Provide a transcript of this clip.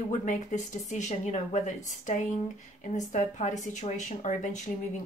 Would make this decision, you know, whether it's staying in this third party situation or eventually moving